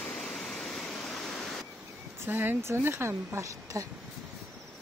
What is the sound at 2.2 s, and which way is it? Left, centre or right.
A woman's voice, right.